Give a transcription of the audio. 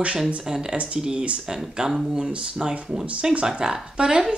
Abortions and STDs and gun wounds, knife wounds, things like that. But every